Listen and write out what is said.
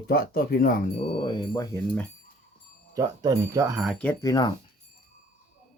เจาะตัวพี่น้องนี่โอ้ยบ่เห็นไหม เจาะตัวนี้เจาะหาเก็ดพี่น้อง